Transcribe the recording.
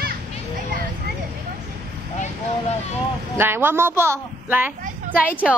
来，one more ball，来，再一球。